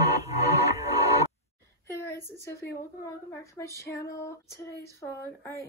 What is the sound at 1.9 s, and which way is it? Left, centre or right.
Speech, centre.